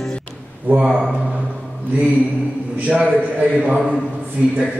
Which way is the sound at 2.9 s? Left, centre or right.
Right.